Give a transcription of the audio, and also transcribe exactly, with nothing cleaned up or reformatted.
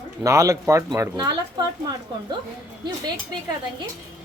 ನಾಲ್ಕು ಪಾರ್ಟ್ ಮಾಡ್ಬೋದು. ನಾಲ್ಕು ಪಾರ್ಟ್ ಮಾಡಿಕೊಂಡು ನೀವು ಬೇಕು ಬೇಕಾದಂಗೆ.